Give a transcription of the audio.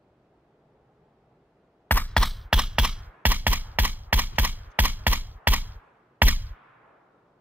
(no speech)